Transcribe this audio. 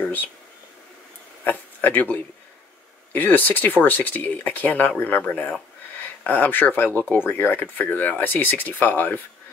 I do believe. It's either 64 or 68. I cannot remember now. I'm sure if I look over here, I could figure that out. I see 65.